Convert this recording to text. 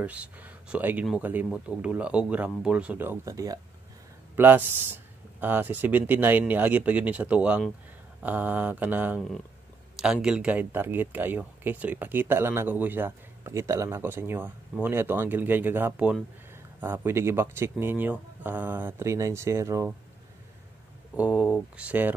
So ay gid mo kalimot og dula og rumble, so daog ta diya. Plus si 79 niagi pa gyud ni sa tuang kanang angle guide target kayo. Okay, so ipakita lang nako ko siya, ipakita lang nako sa inyo ha. Mo ni ato angle guide kagahapon, pwede i-back check ninyo, 390 og 0.